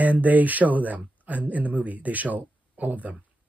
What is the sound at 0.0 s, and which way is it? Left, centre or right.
Speech, right.